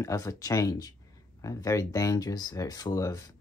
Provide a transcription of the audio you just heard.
Of a change, right? Very dangerous, very full of